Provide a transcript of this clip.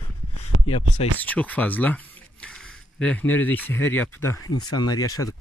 Yapı sayısı çok fazla ve neredeyse her yapıda insanlar yaşadık.